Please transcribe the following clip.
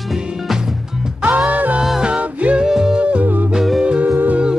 I love you.